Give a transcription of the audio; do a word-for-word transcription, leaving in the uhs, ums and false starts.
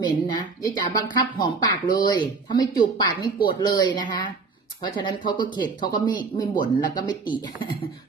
ม็นนะยายจ๋าบังคับหอมปากเลยถ้าไม่จูบปากนี่โกรธเลยนะคะเพราะฉะนั้นเขาก็เข็ดเขาก็ไม่ไม่บ่นแล้วก็ไม่ติ